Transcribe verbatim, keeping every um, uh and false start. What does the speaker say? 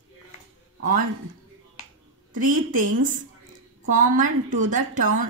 On three things common to the town.